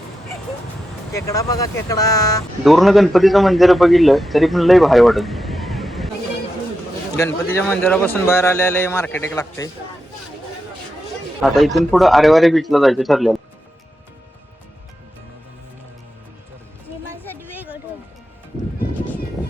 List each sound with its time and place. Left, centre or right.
1.1 s a man's voice: centre
7.2 s a man's voice: centre
11.4 s a man's voice: centre